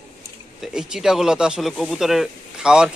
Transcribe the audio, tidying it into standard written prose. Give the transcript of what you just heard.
তো এই চিটাগুলো তো আসলে কবুতরের খাওয়ার।